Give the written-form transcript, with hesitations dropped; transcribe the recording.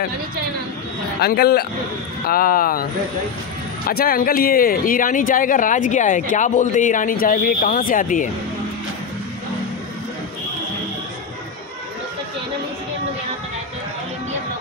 Uncle अच्छा uncle, ये ईरानी चाय का राज क्या है? क्या बोलते हैं ईरानी चाय को, ये कहाँ से आती है? चैनल इसलिए हम लोग यहाँ तक आए थे, ऑल इंडिया।